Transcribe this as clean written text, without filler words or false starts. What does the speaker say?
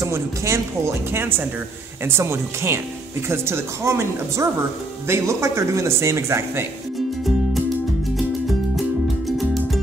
Someone who can pull and can center, and someone who can't. Because to the common observer, they look like they're doing the same exact thing.